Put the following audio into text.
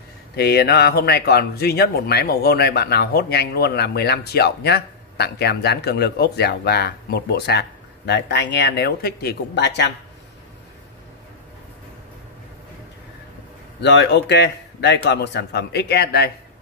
Thì nó hôm nay còn duy nhất một máy màu gold này, bạn nào hốt nhanh luôn là 15 triệu nhá. Tặng kèm dán cường lực, ốp dẻo và một bộ sạc. Đấy, tai nghe nếu thích thì cũng 300. Rồi ok, đây còn một sản phẩm XS đây.